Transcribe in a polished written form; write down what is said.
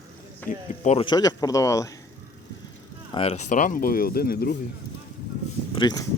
І поруч одяг продавали. А і ресторан був і один, і другий. Привіт.